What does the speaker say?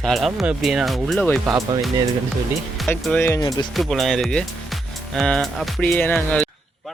தளம். இப்படி நான் உள்ளே போய் பார்ப்போம் என்ன இருக்குன்னு சொல்லி. அதுக்கு கொஞ்சம் ரிஸ்க்கு போலாம் இருக்குது. அப்படியே நாங்கள்.